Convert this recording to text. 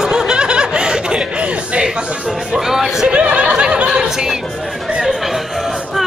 All right, Sarah, take one for the team.